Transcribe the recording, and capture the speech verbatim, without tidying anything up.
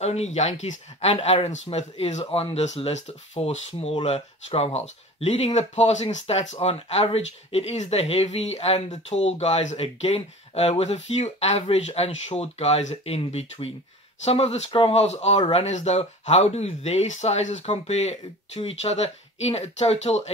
Only Jantjies and Aaron Smith is on this list for smaller scrum halves. Leading the passing stats on average, it is the heavy and the tall guys again, uh, with a few average and short guys in between. Some of the scrum halves are runners though. How do their sizes compare to each other? In total,